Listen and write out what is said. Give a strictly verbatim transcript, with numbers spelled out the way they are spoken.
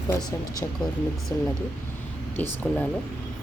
Percent చకోర్ mix ఉన్నది తీసుకున్నాను.